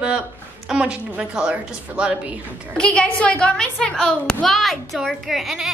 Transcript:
But I'm going to change my color just for let it be. I don't care. Okay guys, so I got my slime a lot darker and it